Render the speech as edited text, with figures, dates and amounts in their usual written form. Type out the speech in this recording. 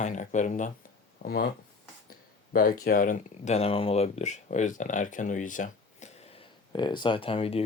Kaynaklarımdan. Ama belki yarın denemem olabilir. O yüzden erken uyuyacağım. Ve zaten video